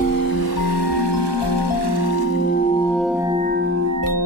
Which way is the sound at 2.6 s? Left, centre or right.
Centre.